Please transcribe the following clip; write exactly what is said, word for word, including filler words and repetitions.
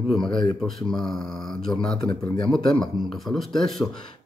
Magari la prossima giornata ne prendiamo tre, ma comunque fa lo stesso.